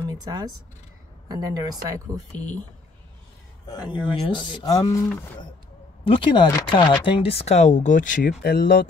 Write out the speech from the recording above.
Kilometers, and then the recycle fee and the rest of it. Looking at the car, I think this car will go cheap. A lot.